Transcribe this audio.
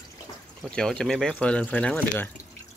Có chỗ cho mấy bé phơi lên phơi nắng là được rồi.